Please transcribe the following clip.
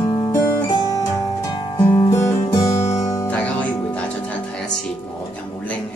大家可以回帶再睇一睇一次，我有冇拎？